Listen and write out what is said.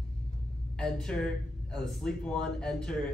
Enter, sleep one, enter.